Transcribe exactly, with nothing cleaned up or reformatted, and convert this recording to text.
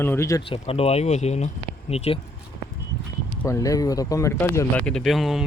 એનું રિઝલ્ટ છે, પાડો આવ્યો છે એનો નીચે. પણ લેવી હોય તો કમેન્ટ કરજો ને, બાકી તો ભેહું.